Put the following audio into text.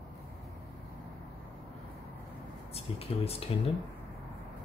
It's the Achilles tendon.